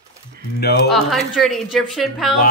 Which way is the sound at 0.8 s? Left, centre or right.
Centre.